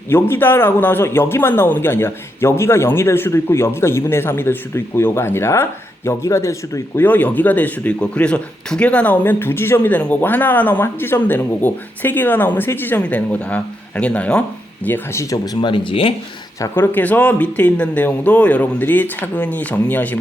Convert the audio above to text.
여기다라고 나와서 여기만 나오는 게 아니라 여기가 0이 될 수도 있고 여기가 2분의 3이 될 수도 있고요가 아니라 여기가 될 수도 있고요. 여기가 될 수도 있고. 그래서 두 개가 나오면 두 지점이 되는 거고 하나가 나오면 한 지점 되는 거고 세 개가 나오면 세 지점이 되는 거다. 알겠나요? 이해 가시죠? 무슨 말인지. 자, 그렇게 해서 밑에 있는 내용도 여러분들이 차근히 정리하시면.